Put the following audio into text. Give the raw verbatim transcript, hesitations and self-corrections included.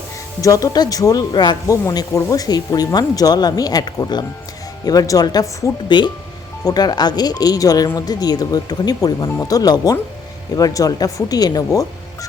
যতটা ঝোল রাখবো মনে করব সেই পরিমাণ জল আমি অ্যাড করলাম। এবার জলটা ফুটবে, ফোটার আগে এই জলের মধ্যে দিয়ে দেবো একটুখানি পরিমাণ মতো লবণ। এবার জলটা ফুটিয়ে নেব।